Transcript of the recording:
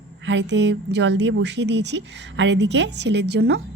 হাঁড়িতে জল দিয়ে বসিয়ে দিয়েছি, আর এদিকে ছেলের জন্য।